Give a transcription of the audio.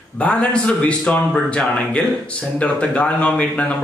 Balanced Wheatstone bridge ആണെങ്കിൽ സെന്ററത്തെ ഗാൽനോമീറ്ററിനെ നമ്മൾ